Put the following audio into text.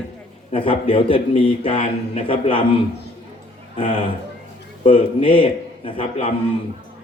นะครับ เดี๋ยวจะมีการนะครับลำ เบิกเนตรนะครับลำ